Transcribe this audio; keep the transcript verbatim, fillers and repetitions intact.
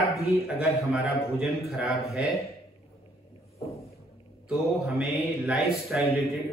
भी अगर हमारा भोजन खराब है तो हमें लाइफस्टाइल।